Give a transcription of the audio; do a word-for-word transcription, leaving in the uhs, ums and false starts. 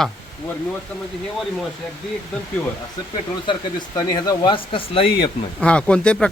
वर्मी वॉशचा म्हणजे हे वर्मी वॉश अगदी एकदम प्युअर असं पेट्रोल सारखं दिसतं आणि ह्याचा वास कसलाही येत नाही. हां, कोणत्याही प्रकार.